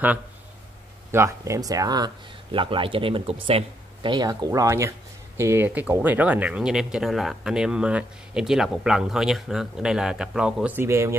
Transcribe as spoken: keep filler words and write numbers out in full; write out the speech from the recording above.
Ha. Rồi để em sẽ lật lại cho anh em mình cùng xem cái củ loa nha. Thì cái củ này rất là nặng nha anh em, cho nên là anh em em chỉ lật một lần thôi nha. Đó, đây là cặp loa của gi bê lờ nha.